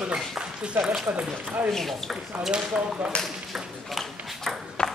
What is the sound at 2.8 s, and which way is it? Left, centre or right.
Speech, right.